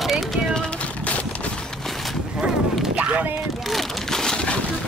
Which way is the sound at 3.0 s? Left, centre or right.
Right.